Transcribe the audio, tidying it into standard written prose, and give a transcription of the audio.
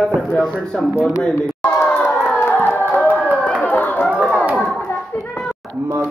For example, mahilig.